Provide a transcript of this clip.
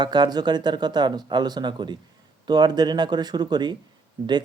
কার্যকারিতার কথা আলোচনা করি। তো আর দেরি না করে শুরু করি।